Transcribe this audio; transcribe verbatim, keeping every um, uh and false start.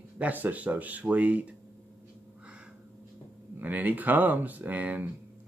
That's just so sweet. And then he comes and